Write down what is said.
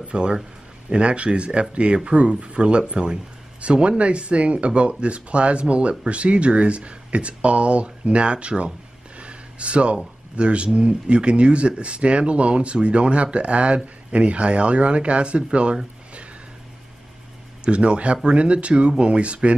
Filler, and actually is FDA approved for lip filling. So one nice thing about this PlasmaLip procedure is it's all natural. So you can use it standalone, so you don't have to add any hyaluronic acid filler. There's no heparin in the tube when we spin.